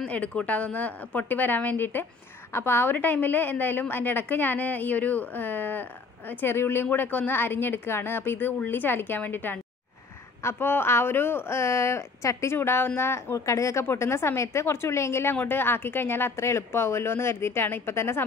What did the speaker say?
എടുക്കൂട്ടോ, അതൊന്ന് പൊട്ടി വരാൻ വേണ്ടിയിട്ട്. അപ്പോൾ ആ ഒരു ടൈമിൽ എന്തായാലും അതിന്റെ ഇടയ്ക്ക് ഞാൻ ഈ ഒരു ചെറിയുള്ളിയും കൂടെ ഒക്കെ ഒന്ന് അരിഞ്ഞെടുക്കുകയാണ്. അപ്പോൾ ഇത് ഉള്ളി ചാലിക്കാൻ വേണ്ടിയിട്ടാണ്. അപ്പോൾ ആ ഒരു ചട്ടി ചൂടാവുന്ന കടുകൊക്കെ പൊട്ടുന്ന സമയത്ത് കുറച്ച് ഉള്ളിയെങ്കിലും അങ്ങോട്ട് ആക്കി കഴിഞ്ഞാൽ അത്ര എളുപ്പമാവുമല്ലോ എന്ന് കരുതിയിട്ടാണ്. ഇപ്പം തന്നെ.